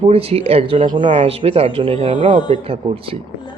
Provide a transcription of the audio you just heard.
পড়েছি, একজন এখনও আসবে, তার জন্য এখানে আমরা অপেক্ষা করছি।